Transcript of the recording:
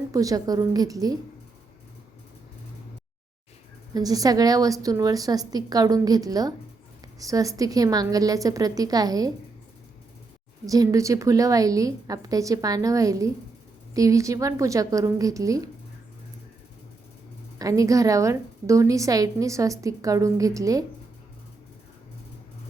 पूजा करून घेतली. म्हणजे सगळ्या वस्तूंवर स्वस्तिक काढून घेतलं. स्वस्तिक हे मांगल्याचं प्रतीक आहे. झेंडूची फुलं वाहिली, आपट्याचे पानं वाहिली, टीव्हीची पण पूजा करून घेतली आणि घरावर दोन्ही साईडनी स्वस्तिक काढून घेतले.